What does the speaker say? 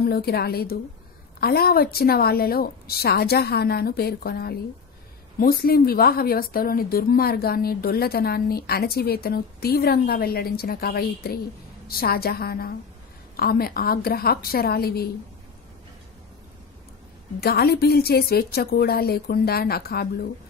లోకి రాలేదు. అలా వచ్చిన వాళ్లలో షాజహానాను పేర్కొనాలి. ముస్లిం వివాహ వ్యవస్థలోని దుర్మార్గాన్ని, డొల్లతనాన్ని, అణచివేతను తీవ్రంగా వెల్లడించిన కవయిత్రి షాజహానా. ఆమె ఆగ్రహాక్షరాలివి. గాలి పీల్చే స్వేచ్ఛ కూడా లేకుండా నకాబ్లు.